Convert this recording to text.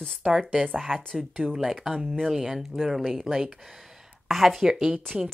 To start this, I had to do like a million, literally. Like I have here 18